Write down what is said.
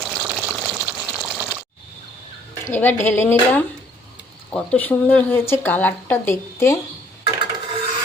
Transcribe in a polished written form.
এবার ঢেলে নিলাম। কত সুন্দর হয়েছে কালারটা দেখতে।